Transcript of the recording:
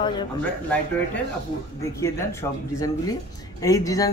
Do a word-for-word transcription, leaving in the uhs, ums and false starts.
আমরা লাইট ওয়েটের আপু দেখিয়ে দেন সব ডিজাইনগুলি। এই ডিজাইন।